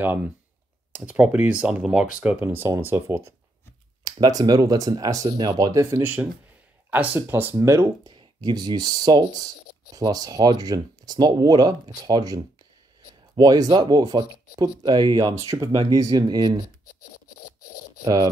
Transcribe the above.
its properties under the microscope and so on and so forth. That's a metal, that's an acid. Now, by definition, acid plus metal gives you salts plus hydrogen. It's not water, it's hydrogen. Why is that? Well, if I put a strip of magnesium in